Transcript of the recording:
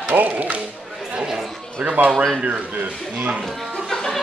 Oh. Look at my reindeers did.